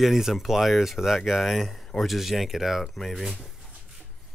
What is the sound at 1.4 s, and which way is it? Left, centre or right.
Speech, centre.